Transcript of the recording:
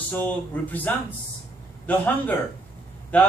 Also represents the hunger that